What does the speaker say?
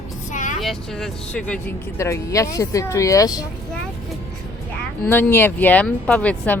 Jeszcze ze 3 godzinki drogi. Jak się ty czujesz? Jak ja się czuję? No nie wiem. Powiedz nam.